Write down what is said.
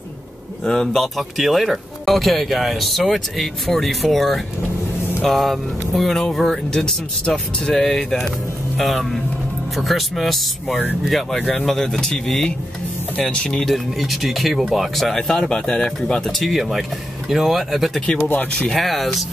And I'll talk to you later. Okay guys, so it's 8:44. We went over and did some stuff today that for Christmas, we got my grandmother the TV, and she needed an HD cable box. I thought about that after we bought the TV. I'm like, you know what? I bet the cable box she has